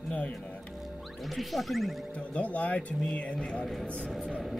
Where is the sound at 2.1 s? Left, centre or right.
Left.